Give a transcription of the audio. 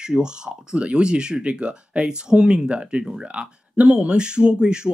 是有好处的，尤其是这个聪明的这种人啊。那么我们说归说。